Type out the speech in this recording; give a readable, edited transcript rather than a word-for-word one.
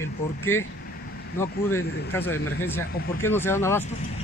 El por qué no acuden en caso de emergencia o por qué no se dan abasto.